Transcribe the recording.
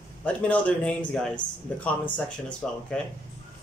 Let me know their names, guys, in the comment section as well, okay?